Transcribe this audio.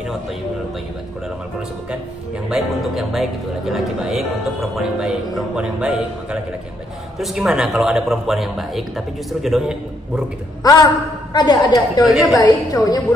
Wat-thayyibuna lit-thayyibat. Kalau dalam Al-Quran disebutkan yang baik untuk yang baik gitu, laki-laki baik untuk perempuan yang baik, perempuan yang baik maka laki-laki yang baik. Terus gimana kalau ada perempuan yang baik tapi justru jodohnya buruk gitu? Ah, ada cowoknya baik, cowoknya buruk.